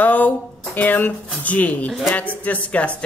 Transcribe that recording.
OMG, that's disgusting.